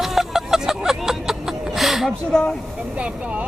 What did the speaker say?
자, 갑시다. 갑니다, 갑니다.